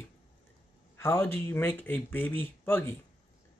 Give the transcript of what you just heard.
How do you make a baby buggy?